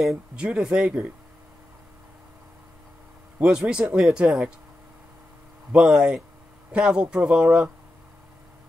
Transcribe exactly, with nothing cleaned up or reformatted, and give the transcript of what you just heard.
Judith Eger was recently attacked by Pavel Provara.